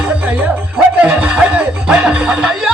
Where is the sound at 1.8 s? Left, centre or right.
Centre.